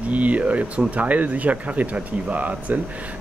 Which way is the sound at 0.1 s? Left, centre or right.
Right.